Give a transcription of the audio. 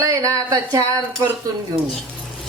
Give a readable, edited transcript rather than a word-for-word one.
आहे ना आता छान परतून घेऊ.